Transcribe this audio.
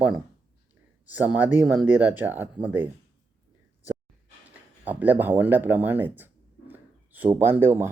पण समाधी मंदिराच्या आतमध्ये आपल्या भावंडाप्रमाणेच सोपानदेव.